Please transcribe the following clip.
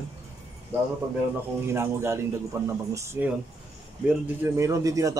Lalo pag meron akong hinango galing Dagupan na bangus ngayon, meron din tinatawag.